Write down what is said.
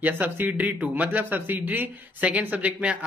या सब्सिडरी 2, मतलब subsidiary second subject में।